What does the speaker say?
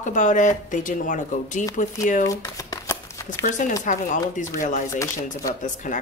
About it. They didn't want to go deep with you. This person is having all of these realizations about this connection.